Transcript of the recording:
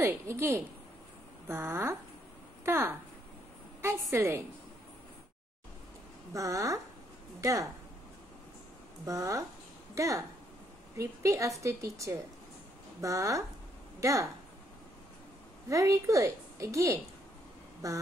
Again. Ba, ta. Excellent. Ba, da. Ba, da. Repeat after teacher. Ba, da. Very good. Again. Ba.